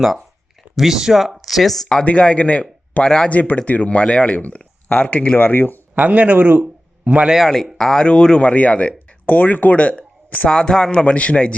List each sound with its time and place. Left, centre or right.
0.8 s speech: centre
2.0 s a man's voice: left
3.0 s a man's voice: left
3.2 s speech: left
5.4 s speech: left
5.9 s speech: right
7.3 s a man's voice: centre
8.4 s speech: left
9.2 s speech: left
10.5 s a man's voice: left
11.0 s speech: left